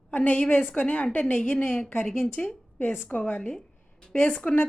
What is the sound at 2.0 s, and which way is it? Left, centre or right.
Speech, centre.